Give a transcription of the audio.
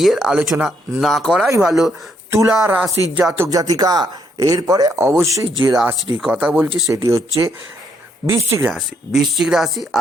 এর আলোচনা না করাই ভালো তুলা রাশির জাতক জাতিকা। এরপরে অবশ্যই যে রাশিটির কথা বলছি সেটি হচ্ছে বৃশ্চিক রাশি। বৃশ্চিক রাশি।